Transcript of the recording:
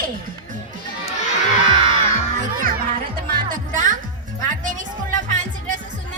ఇక్కడ భారత మాత కూడా వాగ్దేవి స్కూల్లో ఫ్యాన్సీ డ్రెస్సెస్.